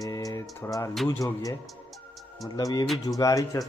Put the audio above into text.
ये थोड़ा लूज हो गया है, मतलब ये भी जुगाड़ी चश्मा।